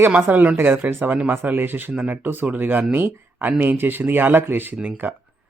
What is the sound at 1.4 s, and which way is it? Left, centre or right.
A man's voice, right.